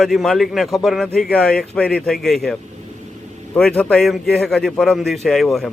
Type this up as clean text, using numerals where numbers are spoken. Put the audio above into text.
હજી માલિકને ખબર નથી કે આ એક્સપાયરી થઈ ગઈ છે, તોય છતાં એમ કહે છે કે હજી પરમ દિવસે આવ્યો છે.